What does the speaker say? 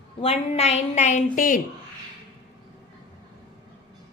1 9 19.